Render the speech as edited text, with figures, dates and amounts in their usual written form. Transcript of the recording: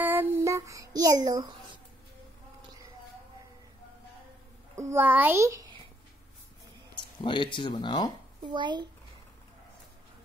Yellow. Y. Y अच्छे से बनाओ। Y.